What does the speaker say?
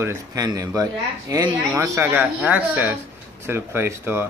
Is pending. But once I got access to the Play Store,